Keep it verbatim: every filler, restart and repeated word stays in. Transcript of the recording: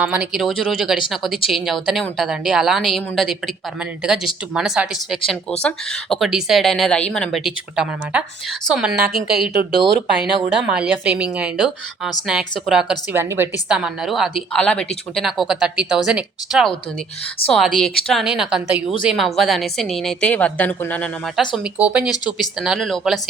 మనకి రోజు రోజు గడిచిన కొద్దీ చేంజ్ అవుతూనే ఉంటుందండి. అలానే ఏమి ఉండదు ఎప్పటికి పర్మనెంట్గా. జస్ట్ మన సాటిస్ఫాక్షన్ కోసం ఒక డిసైడ్ అనేది అయ్యి మనం పెట్టించుకుంటాం అనమాట. సో మన నాకు ఇంకా ఇటు డోర్ పైన కూడా Mallya framing and snacks, crackers ఇవన్నీ పెట్టిస్తామన్నారు. అది అలా పెట్టించుకుంటే నాకు ఒక thirty thousand extra అవుతుంది. సో అది ఎక్స్ట్రానే నాకు అంత యూజ్ ఏం అవ్వదు అనేసి నేనైతే వద్దనుకున్నాను అనమాట. సో మీకు ఓపెన్ చేసి చూపిస్తున్నాను లోపల.